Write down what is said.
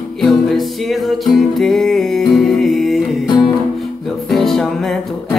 Eu preciso te ter. Meu fechamento.